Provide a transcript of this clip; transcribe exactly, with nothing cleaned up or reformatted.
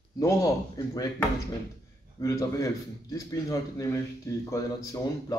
Know-how im Projektmanagement würde dabei helfen. Dies beinhaltet nämlich die Koordination,